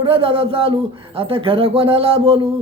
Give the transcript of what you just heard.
रे दादा चालू, आता खरं कोणाला बोलू.